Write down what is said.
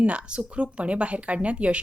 सुखरूपपणे बाहेर काढण्यात यश.